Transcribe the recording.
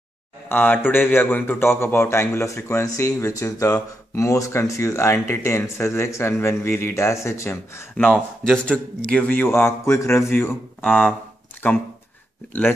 Today we are going to talk about angular frequency, which is the most confused entity in physics and when we read SHM. Now, just to give you a quick review, let's